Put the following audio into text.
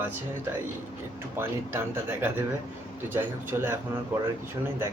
আছে, তাই একটু পানির টানটা দেখা দেবে। তো যাই হোক, চলো এখন আর করার কিছু নেই।